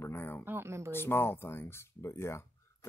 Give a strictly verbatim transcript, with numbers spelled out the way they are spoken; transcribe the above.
Now. I don't remember either. Small things, but yeah.